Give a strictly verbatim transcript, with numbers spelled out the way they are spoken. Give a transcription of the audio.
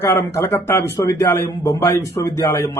ప్రకారం కలకత్తా విశ్వవిద్యాలయం, బొంబాయి విశ్వవిద్యాలయం.